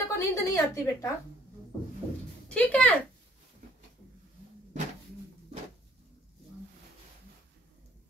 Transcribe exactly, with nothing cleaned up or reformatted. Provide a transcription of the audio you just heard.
को नींद नहीं आती बेटा, ठीक है।